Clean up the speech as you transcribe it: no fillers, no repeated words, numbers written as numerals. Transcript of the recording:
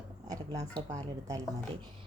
അര ഗ്ലാസ്സോ പാലെടുത്താലും മതി.